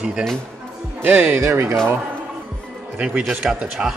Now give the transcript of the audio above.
Tea thing. Yay, there we go. I think we just got the chahan.